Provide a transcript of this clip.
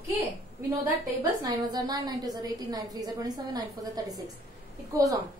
Okay, we know that tables 9 1 are 9, 9 2 are 18, 9 3 are 27, 9 4 are 36. It goes on.